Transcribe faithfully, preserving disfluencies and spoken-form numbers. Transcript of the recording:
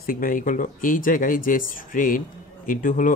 Sigma equal to এই জায়গায় যে স্ট্রেন ইন্টু হলো।